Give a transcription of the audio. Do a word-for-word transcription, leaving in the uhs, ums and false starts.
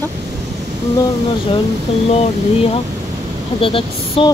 اللور نرجعو يمكن اللور لهيها حدا داك السور.